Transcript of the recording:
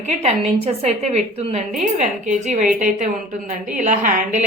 10 inches అయితే width ఉందండి. 1 kg wait అయితే ఉంటుందండి. ఇలా హ్యాండిల్.